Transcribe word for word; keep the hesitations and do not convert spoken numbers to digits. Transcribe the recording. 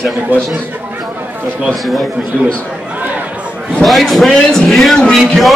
Have any questions? As close as you like, we can do this. Fight fans, here we go.